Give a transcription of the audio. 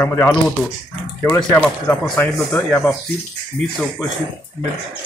मध्ये आलो होतो त्यावेळेस या बाबतीत आपण सांगितलं होतं. या बाबतीत मी चौकशी.